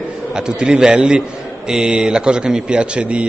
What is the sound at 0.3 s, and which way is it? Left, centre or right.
A man's voice, centre.